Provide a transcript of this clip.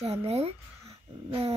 Channel.